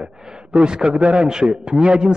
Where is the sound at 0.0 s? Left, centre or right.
Right.